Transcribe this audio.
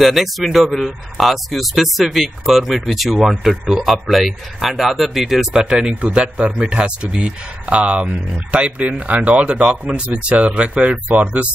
The next window will ask you specific permit which you wanted to apply, and other details pertaining to that permit has to be typed in, and all the documents which are required for this.